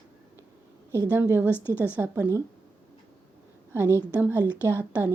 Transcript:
एकदम व्यवस्थित असं आपण हे आणि एकदम हलक्या हाताने.